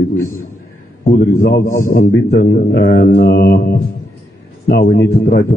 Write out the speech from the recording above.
With good results, unbeaten, and now we need to try to